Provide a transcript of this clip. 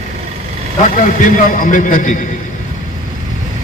Doctor Bhimrao Ambedkar ji.